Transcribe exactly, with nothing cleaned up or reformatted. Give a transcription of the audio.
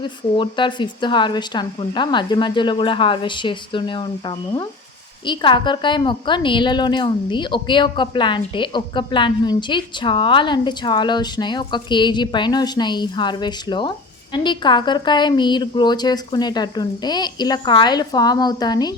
ఇది fourth or fifth harvest అనుకుంటా. మధ్య మధ్యలో కూడా హార్వెస్ట్ చేస్తూనే ఉంటాము. ఈ కాకరకాయ మొక్క నేలలోనే ఉంది. ఒకే ఒక్క ప్లాంటే. ఒక్క ప్లాంట్ నుంచి చాలా అంటే చాలా వచ్చినాయి. ఒక కేజీ పైన వచ్చినాయి ఈ హార్వెస్ట్లో. అండ్ ఈ కాకరకాయ మీరు గ్రో చేసుకునేటట్టుంటే ఇలా కాయలు ఫామ్ అవుతాని.